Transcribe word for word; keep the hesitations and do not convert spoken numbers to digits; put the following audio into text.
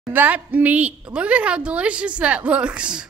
That meat. Look at how delicious that looks.